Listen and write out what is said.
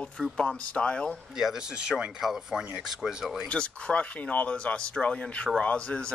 Fruit Bomb style. Yeah, this is showing California exquisitely. Just crushing all those Australian Shirazes.